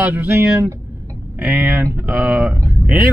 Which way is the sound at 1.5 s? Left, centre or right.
Right.